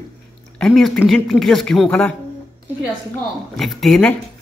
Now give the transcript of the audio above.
É mesmo, tem gente, tem criança que ronca lá? Tem criança que ronca? Deve ter, né?